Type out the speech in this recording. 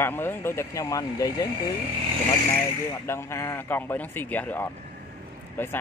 មើលដូចតែខ្ញុំបាននិយាយចឹងគឺចំណុចដែលយើងអត់ដឹងថាកង់3ហ្នឹងស៊ីហ្គាសឬអត់ដោយសារ។